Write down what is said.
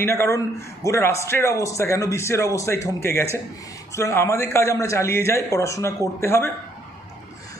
না, কারণ গোটা রাষ্ট্রের অবস্থা কেন, বিশ্বের অবস্থাই থমকে গেছে। সুতরাং আমাদের কাজ আমরা চালিয়ে যাই, পড়াশোনা করতে হবে।